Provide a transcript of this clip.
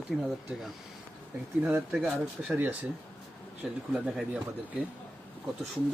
3000 টাকা। 3000 টাকা। আর একটা শাড়ি আছে, শাড়িটি খোলা দেখাই দিই আপনাদেরকে, কত সুন্দর।